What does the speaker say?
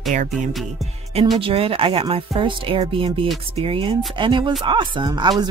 Airbnb. In Madrid, I got my first Airbnb experience and it was awesome. I was